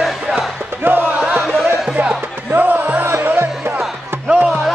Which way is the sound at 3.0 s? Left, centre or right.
Right.